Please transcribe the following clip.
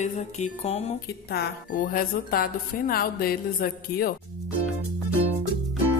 Aqui como que tá o resultado final deles aqui, ó.